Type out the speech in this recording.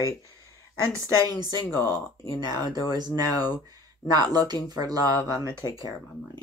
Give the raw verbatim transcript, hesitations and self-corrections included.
And staying single, you know, there was no not looking for love. I'm gonna take care of my money.